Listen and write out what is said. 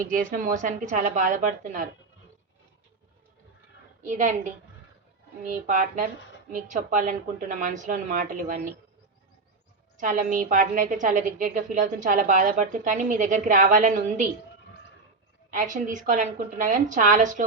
మీకు చేసిన మోసానికి చాలా బాధపడుతున్నారు. ఇదండి మీ పార్ట్నర్ మీకు చెప్పాలనుకుంటున్న మనసులోని మాటలు ఇవన్నీ. చాలా మీ పార్ట్నర్ అయితే చాలా రిగ్రెట్గా ఫీల్ అవుతుంది, చాలా బాధపడుతుంది. కానీ మీ దగ్గరికి రావాలని ఉంది, యాక్షన్ తీసుకోవాలనుకుంటున్నా కానీ చాలా స్లో.